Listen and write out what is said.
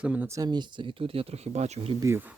Ми на це місце, і тут я трохи бачу грибів.